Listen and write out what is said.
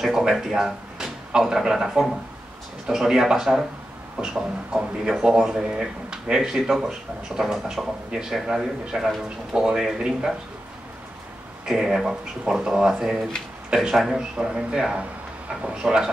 Se convertía a otra plataforma. Esto solía pasar pues, con videojuegos de éxito, pues a nosotros nos pasó con Jet Set Radio. Jet Set Radio es un juego de Dreamcast que, bueno, se portó hace 3 años solamente a consolas.